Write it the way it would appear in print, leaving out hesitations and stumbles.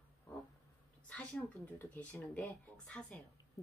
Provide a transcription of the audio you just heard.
사시는 분들도 계시는데 꼭 사세요.